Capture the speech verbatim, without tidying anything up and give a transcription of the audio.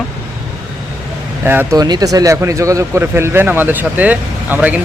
তো নিতে চাইলে এখনই যোগাযোগ করে ফেলবেন আমাদের সাথে। আমরা কিন্তু।